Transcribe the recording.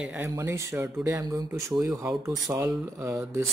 Hi, I'm Manish. Today I'm going to show you how to solve this